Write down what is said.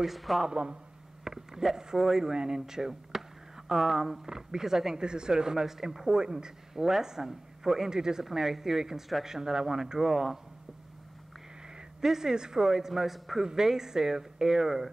Problem that Freud ran into, because I think this is sort of the most important lesson for interdisciplinary theory construction that I want to draw. This is Freud's most pervasive error.